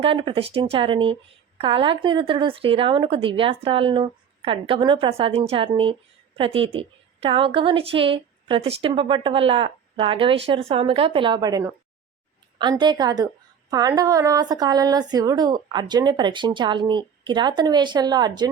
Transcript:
ప్రతిష్ఠించారని, కాలాగ్నిరుద్రుడు శ్రీరామునకు దివ్యాస్త్రాలను ఖడ్గమును ప్రసాదించారని ప్రతీతి. రాఘవునిచే ప్రతిష్ఠింపబడటం వల్ల రాఘవేశ్వర స్వామిగా పిలువబడెను. అంతేకాదు, పాండవ వనవాస కాలంలో శివుడు అర్జున్ని పరీక్షించాలని కిరాతని వేషంలో అర్జున్.